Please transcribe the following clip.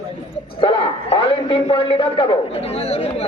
चला, all in 3 point लिहितात का भाऊ?